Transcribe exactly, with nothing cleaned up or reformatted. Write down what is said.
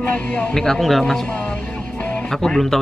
Mic aku nggak masuk. Aku belum tahu.